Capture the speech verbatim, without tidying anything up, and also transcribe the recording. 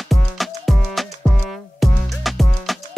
(no speech)